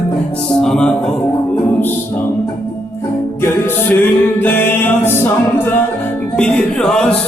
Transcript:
sana okusam. Göğsünde yatsam da biraz.